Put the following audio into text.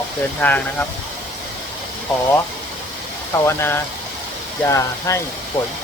เดินทางนะครับ ขอ ภาวนา อย่าให้ฝน